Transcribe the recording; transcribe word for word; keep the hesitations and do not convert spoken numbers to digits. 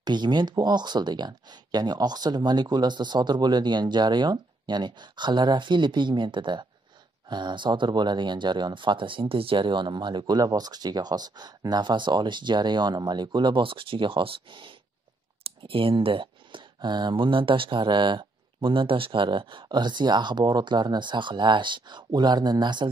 Pigment bu oqsil degani. Ya'ni oqsil molekulasida sodir bo'ladigan jarayon, ya'ni xlorofil pigmentida sodir bo'ladigan jarayon fotosintez jarayoni molekula bosqichiga xos, nafas olish jarayoni molekula bosqichiga xos. Endi bundan tashqari, bundan tashqari irsiy axborotlarni saqlash, ularni nasl.